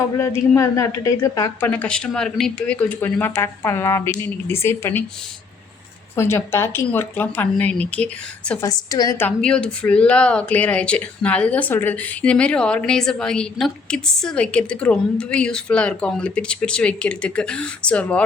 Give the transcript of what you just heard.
அவ்வளோ அதிகமாக இருந்தால் அட் அ டயத்தில் பேக் பண்ண கஷ்டமாக இருக்குன்னு இப்போவே கொஞ்சம் கொஞ்சமாக பேக் பண்ணலாம் அப்படின்னு இன்றைக்கி டிசைட் பண்ணி கொஞ்சம் பேக்கிங் ஒர்க்லாம் பண்ணேன் இன்றைக்கி. ஸோ ஃபஸ்ட்டு வந்து தம்பியோது ஃபுல்லாக கிளியர் ஆயிடுச்சு. நான் அதுதான் சொல்கிறது, இந்தமாரி ஆர்கனைசர் வாங்கிக்கிட்டோன்னா கிட்ஸு வைக்கிறதுக்கு ரொம்பவே யூஸ்ஃபுல்லாக இருக்கும், அவங்கள பிரித்து பிரித்து வைக்கிறதுக்கு. ஸோ.